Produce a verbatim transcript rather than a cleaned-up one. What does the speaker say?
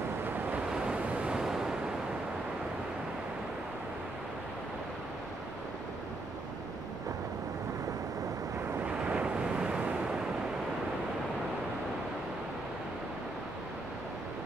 (no speech)